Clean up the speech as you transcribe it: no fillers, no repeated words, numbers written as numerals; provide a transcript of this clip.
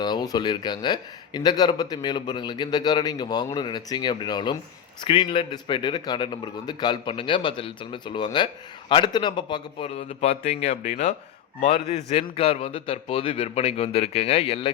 சொல்லியிருக்காங்க. இந்த காரை பற்றி மேலும் விவரங்களுக்கு, இந்த காரை நீங்கள் வாங்கணும்னு நினச்சிங்க அப்படின்னாலும் ஸ்க்ரீனில் டிஸ்பிளே கான்டாக்ட் நம்பருக்கு வந்து கால் பண்ணுங்கள். மற்ற டீட்டெயில்ஸ் சொல்லுவாங்க. அடுத்து நம்ம பார்க்க போகிறது வந்து பார்த்தீங்க அப்படின்னா மாருதி ஜென் கார் வந்து தற்போது விற்பனைக்கு வந்திருக்குங்க.